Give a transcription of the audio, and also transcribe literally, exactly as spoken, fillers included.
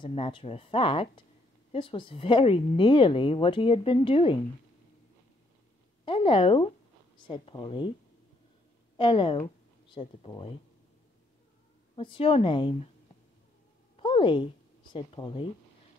As a matter of fact, this was very nearly what he had been doing. "Hello," said Polly. "Hello," said the boy. "What's your name?" "Polly," said Polly.